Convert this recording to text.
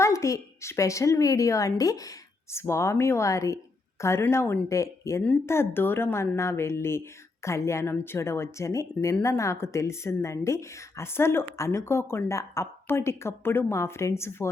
ఇవాల్టి special video అండి. స్వామివారి కరుణ ఉంటే ఎంత దూరం అన్నా వెళ్ళి కళ్యాణం చూడవచ్చని నిన్న నాకు తెలిసిందండి. అసలు అనుకోకుండా అప్పటికప్పుడు మా ఫ్రెండ్స్ ఫోన్.